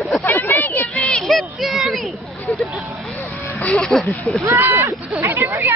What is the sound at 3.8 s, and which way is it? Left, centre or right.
Speech, centre.